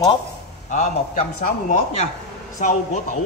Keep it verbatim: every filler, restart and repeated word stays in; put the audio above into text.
Mốt, à, một trăm sáu mươi mốt nha. Sâu của tủ.